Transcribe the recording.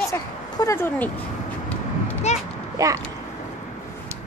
Så putter du den i. Ja. Ja.